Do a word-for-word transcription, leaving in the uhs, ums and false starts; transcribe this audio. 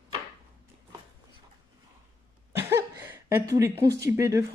À tous les constipés de France.